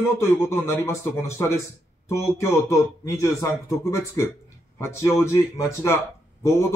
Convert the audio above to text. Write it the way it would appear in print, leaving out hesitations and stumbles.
もということになりますと、この下です。東京都23区特別区、八王子町田合同。